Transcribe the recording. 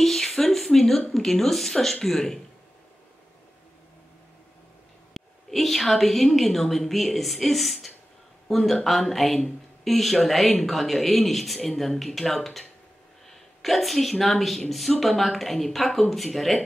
Ich 5 Minuten Genuss verspüre. Ich habe hingenommen, wie es ist, und an ein „Ich allein kann ja eh nichts ändern“ geglaubt. Kürzlich nahm ich im Supermarkt eine Packung Zigaretten.